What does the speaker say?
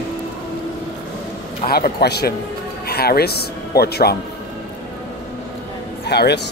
I have a question. Harris or Trump? Harris.